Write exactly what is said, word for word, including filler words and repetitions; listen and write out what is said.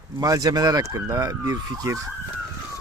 Malzemeler hakkında bir fikir.